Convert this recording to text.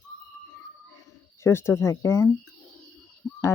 সুস্থ থাকেন। আর।